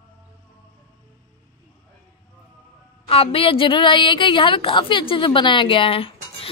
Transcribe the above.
आप भी यहाँ जरूर आइएगा, यहाँ पे काफी अच्छे से बनाया गया है।